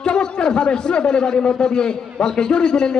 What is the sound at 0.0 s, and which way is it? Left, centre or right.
A man's voice, left.